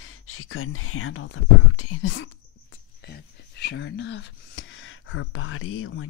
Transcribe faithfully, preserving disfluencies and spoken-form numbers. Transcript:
She couldn't handle the protein. And sure enough, her body, when